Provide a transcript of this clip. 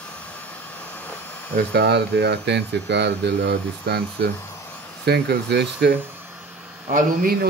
Ăsta arde, atenție că arde la distanță. Se încălzește. Aluminiu.